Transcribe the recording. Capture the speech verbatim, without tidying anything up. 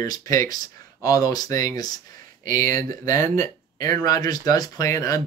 Picks, all those things. And then Aaron Rodgers does plan on